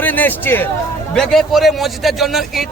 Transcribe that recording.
নিয়ে এসছে, ব্যাগে করে মসজিদের জন্য ইট।